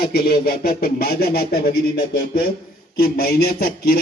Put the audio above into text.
केले जातात, पण माझ्या माता भगिनींना कळतं की महिन्याचा किराणा.